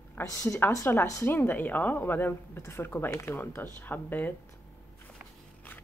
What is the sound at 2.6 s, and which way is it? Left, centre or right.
Speech, left.